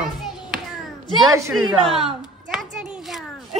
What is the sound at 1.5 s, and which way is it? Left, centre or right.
Speech, centre.